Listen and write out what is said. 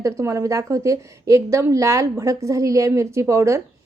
तर तुम्हाला मी दाखवते, एकदम लाल भडक झालेली आहे मिरची पावडर.